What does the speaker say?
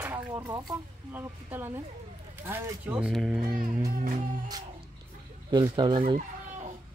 Lavo ropa, la ropita de la nena. Ah, de chozo. ¿Qué le está hablando ahí?